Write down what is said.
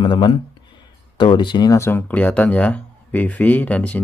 Teman-teman. Tuh di sini langsung kelihatan ya WiFi, dan di sini.